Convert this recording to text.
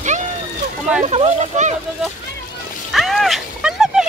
Come on, go, go, go, go, go, go. Ah! Ang lamig!